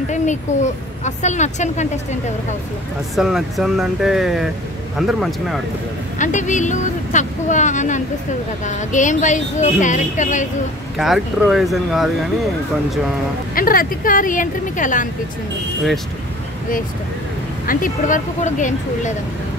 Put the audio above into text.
అంటే మీకు అస్సలు నచ్చని కంటెస్టెంట్ ఎవరు హౌస్లో? అస్సలు నచ్చిందంటే అందరు మంచిగానే ఆడుతారు కదా. అంటే వీళ్ళు తక్కువ అని అనిపిస్తుంది కదా, game wise, character wise. Character wise అని కాదు కానీ కొంచెం. And Rathika reentry మీకు ఎలా అనిపించింది? వేస్ట్. వేస్ట్ అంటే ఇప్పటి వరకు కూడా గేమ్ చూడలేదు.